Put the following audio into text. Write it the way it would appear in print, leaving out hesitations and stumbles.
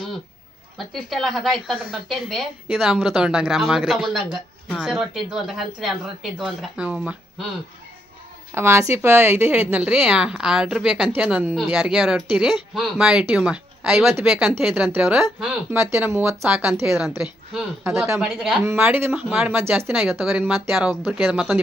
ಮತ್ತಿಷ್ಟೆಲ್ಲ ಹದ ಇತ್ತಂದ್ರ ಮತ್ತೇನ್ ಬೇ? ಇದು ಅಮೃತ ಉಂಡಂಗ್ರ ಅಮ್ಮಾಗ್ರಿ. ಉಂಡಂಗ ಬಿಸಿ ರೊಟ್ಟಿ ಇದ್ವು ಅಂದ್ರೆ, ಹಂಚಲಿ ರೊಟ್ಟಿ ಇದ್ವು ಅಂದ್ರ. ಹ್ಞೂ. ಅವ ಆಸಿಫ ಇದು ಹೇಳಿದ್ನಲ್ರಿ, ಆರ್ಡ್ರ್ ಬೇಕಂತ ಒಂದು ಯಾರಿಗೆ ರೊಟ್ಟಿ ರೀ ಮಾಡಿಟ್ಟಿವಮ್ಮ. 50 ಬೇಕಂತ ಹೇಳಿದ್ರಂತ್ರಿ ಅವ್ರು. ಮತ್ತೇನೋ 30 ಸಾಕಂತ ಹೇಳಿದ್ರಂತ್ರಿ. ಅದಕ್ಕೆ ಮಾಡಿದ್ರ? ಮಾಡಿದಿಮ್ಮ, ಮಾಡಿ ಮತ್ತೆ ಜಾಸ್ತಿನ ಆಗ್ಯಾವ ತಗೋರಿ. ಮತ್ತೆ ಯಾರೋ ಒಬ್ರು ಕೇಳಿದ್ರೆ ಮತ್ತೊಂದು.